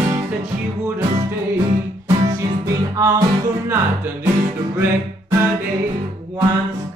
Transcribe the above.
Said she wouldn't stay. She's been out tonight and it's the break a day. One's.